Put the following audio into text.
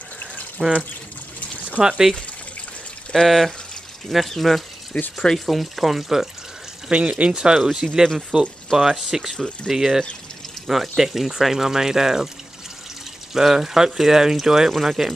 It's quite big. That's this preformed pond, but I think in total it's 11 foot by 6 foot, the like decking frame I made out of. Hopefully they'll enjoy it when I get them.